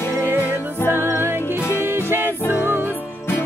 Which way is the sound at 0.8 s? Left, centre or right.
Left.